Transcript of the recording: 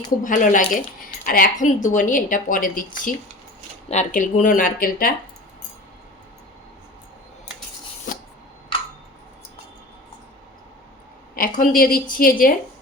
খুব ভালো লাগে। আর এখন দেবো নি, এটা পরে দিচ্ছি নারকেল গুঁড়ো নারকেলটা। এখন দিয়ে দিচ্ছি এই যে।